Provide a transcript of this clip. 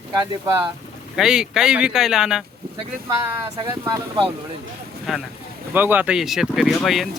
कांदेपा. काही काही विकायला आणा. सगळ्यात मालाला भाव लोळले. हा ना, बघू आता हे शेतकरी बाबा यांचे.